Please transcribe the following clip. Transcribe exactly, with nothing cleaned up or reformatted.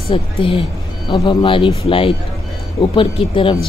सकते हैं अब हमारी फ्लाइट ऊपर की तरफ।